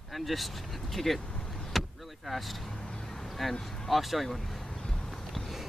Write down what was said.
And just kick it really fast, and I'll show you one.